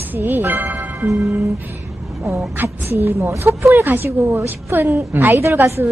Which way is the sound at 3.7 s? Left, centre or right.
Right.